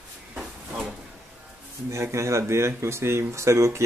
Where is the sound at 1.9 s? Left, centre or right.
Right.